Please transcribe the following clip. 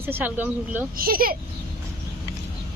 শালগমগুলো।